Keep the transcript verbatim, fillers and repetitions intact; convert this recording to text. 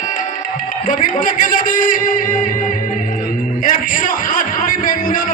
গোবিন্দকে যদি একশো আটটি ব্যঞ্জন।